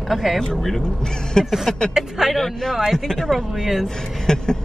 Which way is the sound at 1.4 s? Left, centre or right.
Centre.